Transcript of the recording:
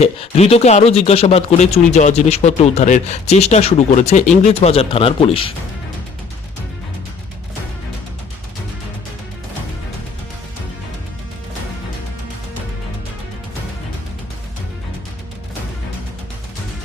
ধৃতকে আরও জিজ্ঞাসাবাদ করে চুরি যাওয়া জিনিসপত্র উদ্ধারের চেষ্টা শুরু করেছে ইংরেজবাজার থানার পুলিশ।